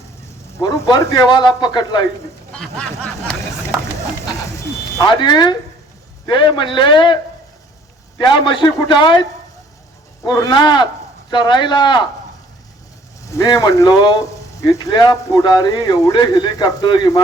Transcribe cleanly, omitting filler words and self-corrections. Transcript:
बरोबर देवाला पकडला इथे. आणि ते म्हणले, त्या म्हशी कुठं आहेत? कुरणात चरायला. मी म्हणलो, इथल्या पुढारी एवढे हेलिकॉप्टर विमान.